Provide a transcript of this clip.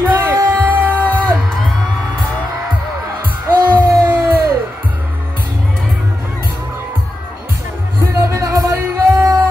Yan! Hey! Sino pinakamaingay?